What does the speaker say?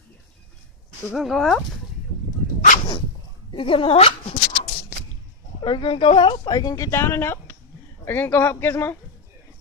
You gonna go help? You gonna help? Are you gonna go help? Are you gonna get down and help? Are you gonna go help Gizmo?